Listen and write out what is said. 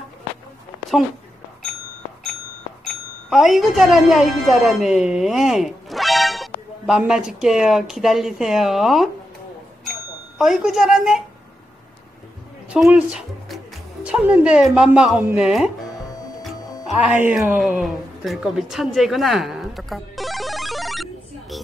종. 아이고 잘하네, 아이고 잘하네. 맘마 줄게요. 기다리세요. 아이고 잘하네. 종을 쳤는데 맘마가 없네. 아유, 돌꼬비 천재구나.